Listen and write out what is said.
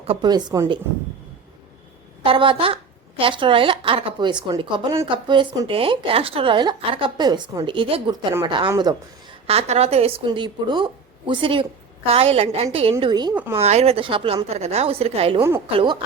Cup వేసుకోండి. తర్వాత castor oil అరకప్పు వేసుకోండి. కొబ్బరి నూనె కప్పు వేసుకుంటే క్యాస్టర్ ఆయిల్ అరకప్పే వేసుకోండి. ఇదే గుర్తు అనమాట ఆముదం. ఆ తర్వాత వేసుకుంది ఇప్పుడు ఉసిరి కాయలు అంటే ఎండువి మా ఆయుర్వేద షాపులో అమ్ముతారు కదా ఉసిరికాయలు ముక్కలు.